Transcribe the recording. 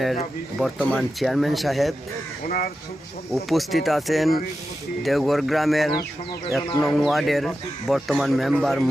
বর্তমান চেয়ারম্যান সাহেব উপস্থিত আছেন, দেওঘর গ্রামের ১ নং ওয়ার্ডের বর্তমান মেম্বার।